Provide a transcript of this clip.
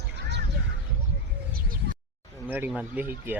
મેળીમાં જ બેસી ગયા.